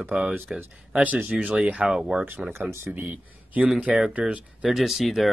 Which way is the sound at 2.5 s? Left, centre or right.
Right.